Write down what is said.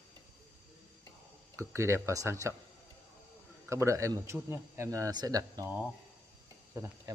Cực kỳ đẹp và sang trọng. Các bạn đợi em một chút nhé, em sẽ đặt nó. Xem nào, em.